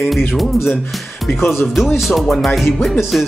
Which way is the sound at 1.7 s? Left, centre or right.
Centre.